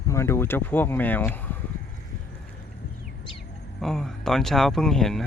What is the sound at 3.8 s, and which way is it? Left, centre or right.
Speech, centre.